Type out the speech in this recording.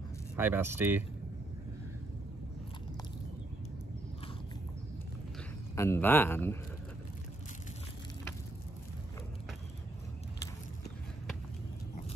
Hi, bestie. And then